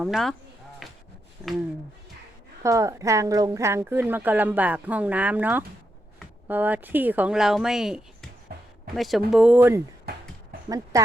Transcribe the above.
มเนาะ เพราะทางลงทางขึ้นมันก็ลำบากห้องน้ำเนาะ เพราะว่าที่ของเราไม่สมบูรณ์ มันต่